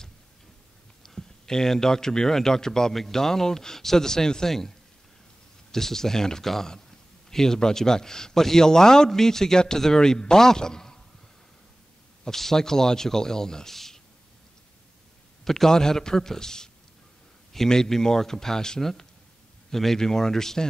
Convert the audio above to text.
And Dr. Muir and Dr. Bob McDonald said the same thing. This is the hand of God. He has brought you back. But he allowed me to get to the very bottom of psychological illness. But God had a purpose. He made me more compassionate. He made me more understanding.